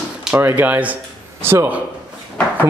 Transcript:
All right, guys, so come